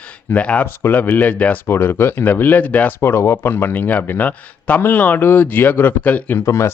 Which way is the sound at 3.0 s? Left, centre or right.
Left.